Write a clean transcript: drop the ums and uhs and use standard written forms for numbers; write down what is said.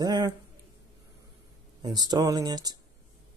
There, installing it.